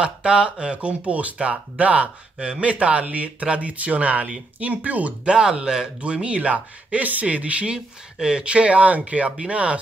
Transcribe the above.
Composta da metalli tradizionali. In più dal 2016 c'è anche abbinato.